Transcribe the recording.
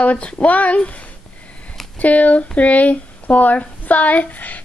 So it's 1, 2, 3, 4, 5,